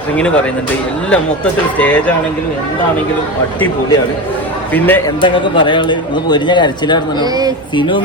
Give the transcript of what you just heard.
ഇങ്ങനെ പറയുന്നുണ്ട്. എല്ലാം മൊത്തത്തിൽ സ്റ്റേജ് ആണെങ്കിലും എന്താണെങ്കിലും അടിപൊളിയാണ്. പിന്നെ എന്തൊക്കെ പറയാനുള്ളത്? നിങ്ങൾ പൊരിഞ്ഞ കരച്ചിലായിരുന്നല്ലോ സിനു.